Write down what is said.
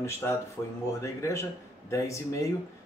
No estado foi em Morro da Igreja, 10,5.